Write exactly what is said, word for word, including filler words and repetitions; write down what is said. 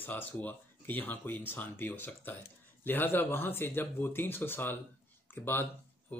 एहसास हुआ कि यहाँ कोई इंसान भी हो सकता है। लिहाजा वहाँ से जब वो तीन सौ साल के बाद।